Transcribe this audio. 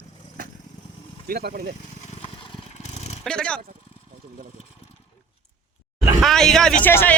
ಈಗ ವಿಶೇಷ.